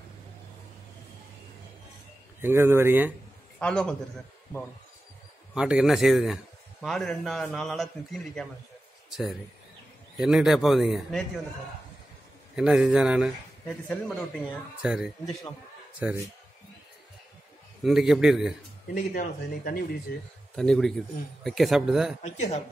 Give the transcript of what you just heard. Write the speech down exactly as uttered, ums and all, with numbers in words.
எங்கேருந்து வரீங்க? Alva கொளுத்துரு sir, Pawan. மாட்டுக்கு என்ன செய்யுதுங்க? மாடு ரெண்டு நாள் நாலு நாளாக தீனி வைக்காம இருக்கு சார். சரி, என்னகிட்ட எப்போ வந்தீங்க? நேற்று வந்தேன் சார். என்ன செஞ்சேன் நான்? நேற்று செல் மட்டும் விட்டீங்க. சரி. இன்ஜெக்ஷன். சரி, இன்றைக்கு எப்படி இருக்கு? இன்றைக்கி தேவை சார். இன்றைக்கி தண்ணி குடிச்சு. தண்ணி குடிக்குது. வைக்க சாப்பிடுதா? வைக்க சாப்பிடு.